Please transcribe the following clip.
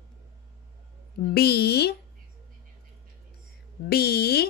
B, B.